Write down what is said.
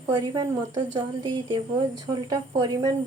পরিমাণ মতো জল দিয়ে দেব। ঝোলটা পরিমাণ।